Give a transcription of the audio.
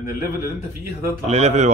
من ال level اللي انت فيه هتطلع لل level.